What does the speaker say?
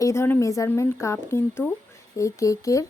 এই ধরনের measurement cup কিন্তু এই কেকের।